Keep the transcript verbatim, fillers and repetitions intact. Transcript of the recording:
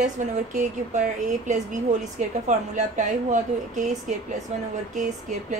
Plus one over के के ऊपर a plus b whole square का फार्मूला अप्लाई हुआ तो k square plus one over k square plus।